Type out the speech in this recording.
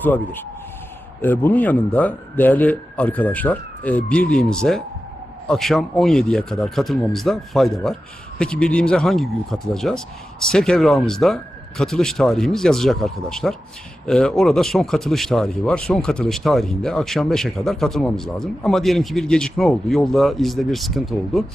Katılabilir. Bunun yanında değerli arkadaşlar, birliğimize akşam 17'ye kadar katılmamızda fayda var. Peki birliğimize hangi gün katılacağız? Sevk evrağımızda katılış tarihimiz yazacak arkadaşlar. Orada son katılış tarihi var. Son katılış tarihinde akşam 5'e kadar katılmamız lazım. Ama diyelim ki bir gecikme oldu. Yolda izde bir sıkıntı oldu.